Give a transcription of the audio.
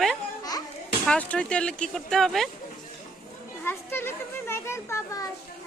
First হইতে হলে কি করতে হবে? ফার্স্ট হলে তুমি মেডেল পাবা।